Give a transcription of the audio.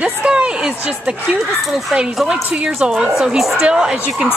This guy is just the cutest little thing. He's only 2 years old, so he's still, as you can